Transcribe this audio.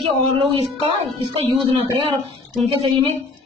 और लोग इसका यूज ना करें और उनके शरीर में।